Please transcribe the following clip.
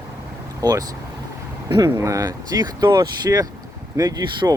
Ось. Ті, хто ще не дійшов.